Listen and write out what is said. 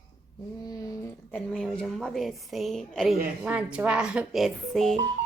તન્મય જમવા બેસશે, અરે વાંચવા બેસશે.